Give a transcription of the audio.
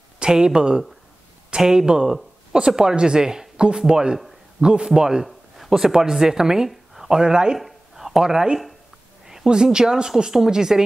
Table, table. Você pode dizer goofball, goofball. Você pode dizer também alright, alright. Os indianos costumam dizer em